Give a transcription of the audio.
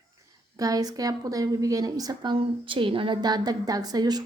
Guys, kaya po tayo bibigay ng isa pang chain or nagdadagdag sa usual.